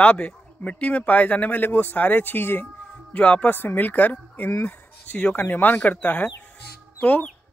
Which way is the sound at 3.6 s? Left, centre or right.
Left.